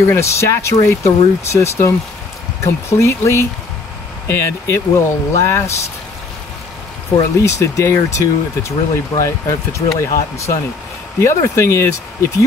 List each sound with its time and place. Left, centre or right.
0.0 s speech: left
7.3 s speech: left